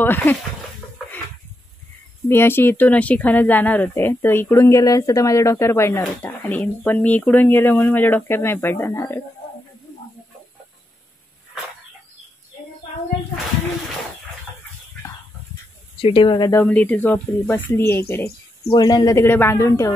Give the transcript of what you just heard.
मी अशी इथून अशी खणत जाणार होते, तर इकडून गेलं असतं तर माझ्या डोक्यावर पडणार होता, आणि पण मी इकडून गेले म्हणून माझ्या डोक्यावर नाही पडला नारळ. स्वीटी बघा दमली, ती झोपली बसली आहे इकडे. गोल्डनला तिकडे बांधून ठेव.